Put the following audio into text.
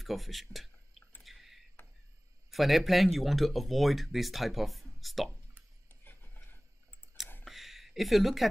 Coefficient. For an airplane, you want to avoid this type of stall. If you look at